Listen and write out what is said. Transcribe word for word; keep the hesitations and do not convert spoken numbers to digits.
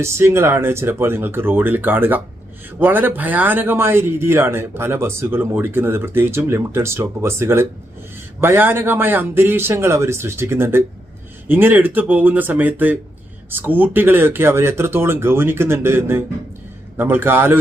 ദൃശ്യങ്ങളാണ് ചിലപ്പോൾ നിങ്ങൾക്ക് റോഡിൽ കാണുക. വളരെ ഭയാനകമായ രീതിയിലാണ് പല ബസ്സുകളും ഓടിക്കുന്നത്. പ്രത്യേകിച്ചും ലിമിറ്റഡ് സ്റ്റോപ്പ് ബസ്സുകൾ. ഭയാനകമായ അന്തരീക്ഷങ്ങൾ അവർ സൃഷ്ടിക്കുന്നുണ്ട്. ഇങ്ങനെ എടുത്തു പോകുന്ന സമയത്ത് സ്കൂട്ടികളെയൊക്കെ അവർ എത്രത്തോളം ഗൗനിക്കുന്നുണ്ട് എന്ന് നമ്മൾക്ക് ആലോചിച്ച്.